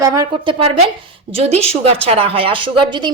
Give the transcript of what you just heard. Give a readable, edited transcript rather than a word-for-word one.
ব্যবহার করতে পারবেন যদি সুগার ছাড়া হয়। আর সুগার যদি